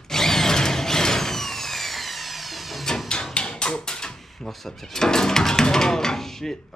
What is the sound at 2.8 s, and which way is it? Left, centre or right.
Hammer, centre.